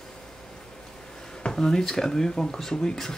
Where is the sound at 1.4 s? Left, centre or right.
Centre.